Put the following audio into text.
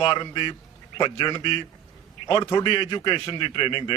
مارن دی، بھجن دی اور تہاڈی ایجوکیشن دی ٹریننگ۔